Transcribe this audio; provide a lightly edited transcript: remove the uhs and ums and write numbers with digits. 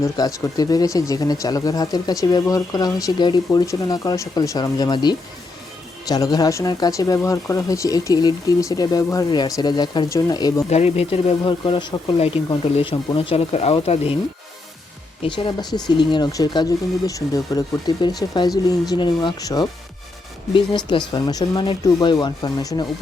কাজ করতে পেরেছে, যেখানে চালকের হাতের কাছে ব্যবহার করা হয়েছে গাড়ি পরিচালনা করা সকল সরঞ্জামাদি। চালকের আসনের কাছে ব্যবহার করা হয়েছে একটি এলইডি টিভি সেটের ব্যবহার রেয়ার সাইডে দেখার জন্য এবং গাড়ির ভেতরে ব্যবহার করা সকল লাইটিং কন্ট্রোলের সম্পূর্ণ চালকের আওতাধীন। এছাড়া বাসের সিলিংয়ের অংশের কাজও কিন্তু বেশ সুন্দর করে করতে পেরেছে Faizul engineering workshop. Business class formation মানে 2x1 ফরমেশনে।